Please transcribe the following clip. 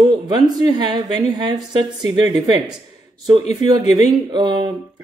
So when you have such severe defects, so if you are giving